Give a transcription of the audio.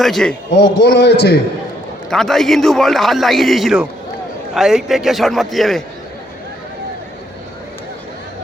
হয়েছে। ও গোল হয়েছে। তাতাই কিন্তু বলটা হাত লাগিয়ে দিয়েছিল। আর এই থেকে শট মারতে যাবে।